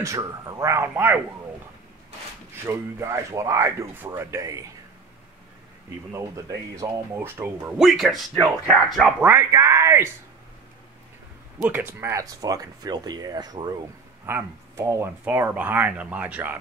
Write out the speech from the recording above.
Around my world. Show you guys what I do for a day. Even though the day's almost over, we can still catch up, right, guys? Look at Matt's fucking filthy ass room. I'm falling far behind on my job.